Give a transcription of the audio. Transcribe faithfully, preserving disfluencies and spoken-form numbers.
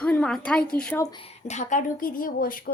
এখন মাথায় কী সব ঢাকাঢুকি দিয়ে বস।